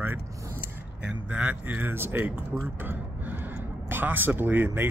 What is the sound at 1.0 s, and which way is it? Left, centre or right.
Speech, centre.